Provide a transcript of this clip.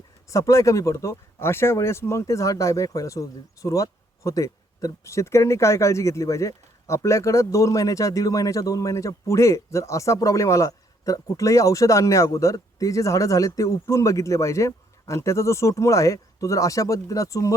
Supply कमी पडतो. अशा वेळेस मग ते झाड डायबॅक व्हायला सुरुवात होते. तर शेतकऱ्यांनी काय काळजी घेतली पाहिजे? आपल्याकडं 2 महिन्याच्या, 1.5 महिन्याच्या, 2 महिन्याच्या पुढे जर असा प्रॉब्लेम आला तर कुठलंही औषध आणण्या अगोदर ते जे झाडं झालेत ते उपटून बघितले पाहिजे आणि त्याचा जो सोटमूळ आहे तो जर अशा पद्धतीनं चुंब.